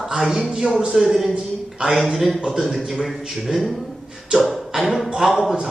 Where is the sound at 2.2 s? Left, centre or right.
Centre.